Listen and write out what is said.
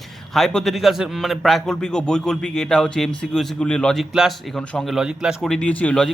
Hypothetical মানে প্রাকল্পিক ও বৈকল্পিক, এটা হচ্ছে MCQ SCQ logic class, এখন সঙ্গে লজিক ক্লাস করে দিয়েছি। ওই লজিক।